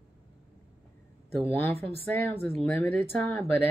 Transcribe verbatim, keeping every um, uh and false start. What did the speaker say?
The one from Sam's is limited time, but